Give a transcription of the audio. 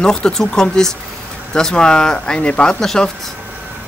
Noch dazu kommt ist, dass wir eine Partnerschaft